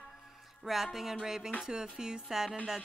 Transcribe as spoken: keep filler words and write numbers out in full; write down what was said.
Rapping and raving to a few saddened that.